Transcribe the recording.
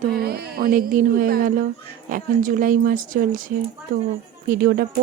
তো অনেক দিন হয়ে গেল, এখন জুলাই মাস চলছে, তো ভিডিওটা।